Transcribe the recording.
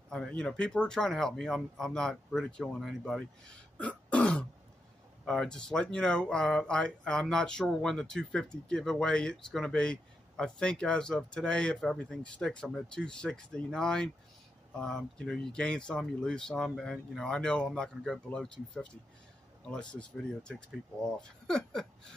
I mean, you know, people are trying to help me. I'm not ridiculing anybody. Just letting you know, I'm not sure when the 250 giveaway it's going to be. I think as of today, if everything sticks, I'm at 269. You know, you gain some, you lose some, and, you know, I know I'm not going to go below 250 unless this video takes people off.